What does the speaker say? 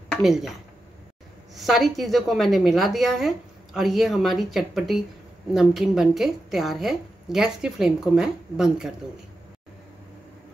मिल जाए। सारी चीज़ों को मैंने मिला दिया है और ये हमारी चटपटी नमकीन बनके तैयार है। गैस की फ्लेम को मैं बंद कर दूंगी।